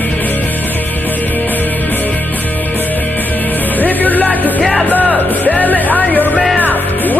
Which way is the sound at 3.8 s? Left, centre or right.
Left.